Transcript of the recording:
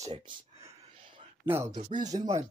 6. Now, the reason why